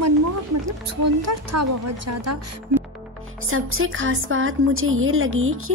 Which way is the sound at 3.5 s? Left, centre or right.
Right.